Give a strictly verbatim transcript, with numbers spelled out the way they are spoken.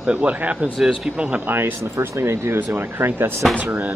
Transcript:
But what happens is people don't have ice, and the first thing they do is they wanna crank that sensor in.